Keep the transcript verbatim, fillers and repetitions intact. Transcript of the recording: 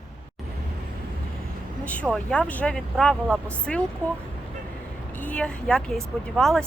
Ну що, я вже відправила посилку, і, як я і сподівалася,